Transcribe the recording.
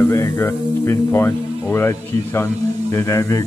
Anchor, Spin Point, Olight, Keysun, Dynamic.